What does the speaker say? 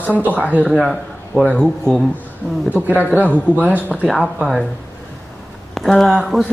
Sentuh akhirnya oleh hukum, itu kira-kira hukumannya seperti apa ya? Kalau aku sih.